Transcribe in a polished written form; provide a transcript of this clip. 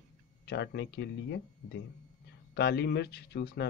चाटने के लिए दें। काली मिर्च चूसना।